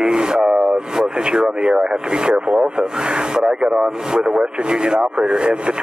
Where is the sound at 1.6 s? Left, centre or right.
Right.